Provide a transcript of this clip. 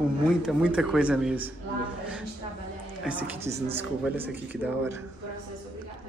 Muita, muita coisa mesmo. Esse aqui de escova, olha esse aqui que da hora.